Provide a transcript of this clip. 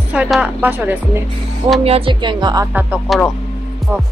された場所ですね。大宮事件があったところ。